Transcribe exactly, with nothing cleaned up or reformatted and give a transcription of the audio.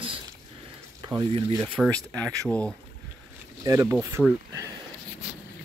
Probably gonna be the first actual edible fruit.